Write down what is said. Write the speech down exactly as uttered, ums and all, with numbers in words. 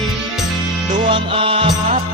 ดวงอาภัพ